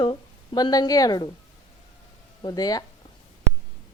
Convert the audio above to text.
ಬಂದಂಗೆ ಅನುಡು ಉದಯ.